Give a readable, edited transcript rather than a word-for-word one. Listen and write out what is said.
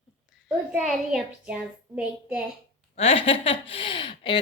Özel yapacağız. Bekle. Evet.